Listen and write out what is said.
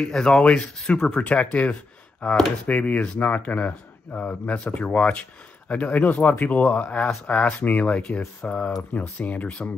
As always, super protective. This baby is not gonna mess up your watch. I notice a lot of people ask me like if you know, sand or something.